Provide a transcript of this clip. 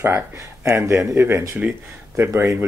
Track, and then eventually the brain will.